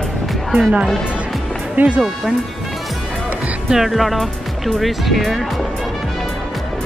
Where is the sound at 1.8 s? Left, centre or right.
Right.